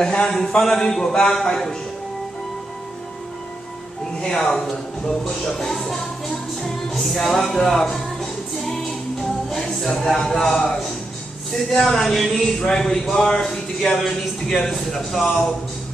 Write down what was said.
Hands in front of you, go back, high push-up. Inhale, low push-up, exhale. Inhale, up dog. Exhale, down dog. Sit down on your knees right where you are, feet together, knees together, sit up tall.